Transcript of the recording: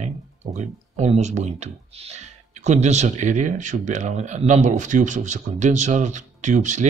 Okay, almost 0.2. Condenser area should be around number of tubes of the condenser, tubes.